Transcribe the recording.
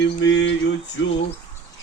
Миючу.